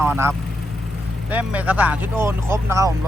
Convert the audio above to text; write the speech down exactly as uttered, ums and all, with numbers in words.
อนนะครับ เล่มเอกสารชุดโอนครบนะครับผม.